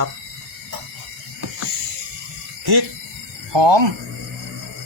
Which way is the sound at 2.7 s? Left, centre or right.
Right.